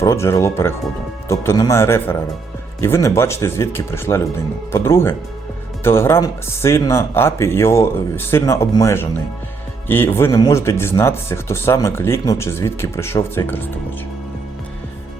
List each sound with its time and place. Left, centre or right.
0.0 s speech: centre